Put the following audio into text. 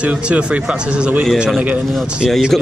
Two or three practices a week. We're trying to get in. You know, Yeah, you've got.